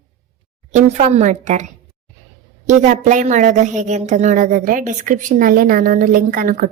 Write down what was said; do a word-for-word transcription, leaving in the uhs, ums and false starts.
Inform ಮಾಡ್ತಾರೆ. ಈಗ apply ಮಾಡೋದು ಹೇಗೆ ಅಂತ ನೋಡೋದಾದ್ರೆ, ಡಿಸ್ಕ್ರಿಪ್ಷನ್ ಅಲ್ಲಿ ನಾನೊಂದು ಲಿಂಕ್ ಅನ್ನು.